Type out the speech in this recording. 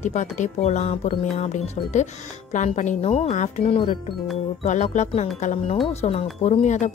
சுற்றி பார்த்துட்டே போகலாம் பொறுமையாக அப்படின்னு சொல்லிட்டு பிளான் பண்ணியிருந்தோம். ஆஃப்டர்நூன் ஒரு 12 o'clock நாங்கள் கிளம்புனோம். ஸோ நாங்கள் பொறுமையாக தான்.